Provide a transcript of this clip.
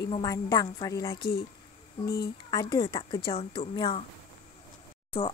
Memandang Fari lagi. Ni ada tak kerja untuk Mia? So.